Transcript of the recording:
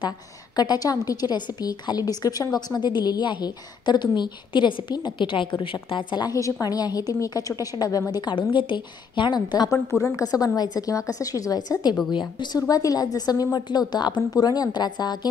कटाच्या आमटीची recipe खाली description बॉक्समध्ये दिलेली आहे, तर तुम्ही ती रेसिपी नक्की ट्राय करू शकता. चला, हे जे पाणी आहे ते मी एका छोट्याशा डब्यामध्ये काढून घेते. ह्यानंतर आपण पुरण कसं बनवायचं किंवा कसं शिजवायचं ते बघूया. सुरुवातीला जसं मी म्हटलं होतं, आपण पुरण यंत्राचा किंवा